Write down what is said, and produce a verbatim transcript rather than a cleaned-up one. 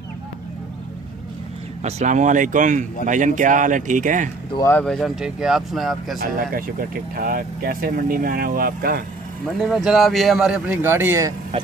अस्सलाम वालेकुम भाईजान, क्या हाल है? ठीक है? दुआ है भाईजान, ठीक है। आप सुनाए, आप कैसे हैं? अल्लाह का शुक्र, ठीक ठाक। कैसे मंडी में आना हुआ आपका? मंडी में जनाब ये हमारी अपनी गाड़ी है।